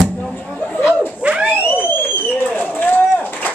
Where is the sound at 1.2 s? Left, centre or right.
Right.